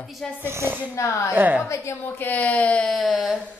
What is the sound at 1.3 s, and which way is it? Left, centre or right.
Speech, right.